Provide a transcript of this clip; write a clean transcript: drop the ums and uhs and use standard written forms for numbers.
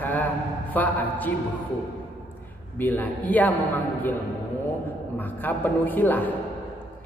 Fa'ajibhu. Bila ia memanggilmu, maka penuhilah.